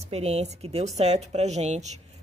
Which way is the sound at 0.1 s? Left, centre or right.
Right.